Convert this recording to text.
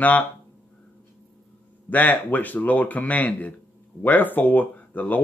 Not that which the Lord commanded. Wherefore the Lord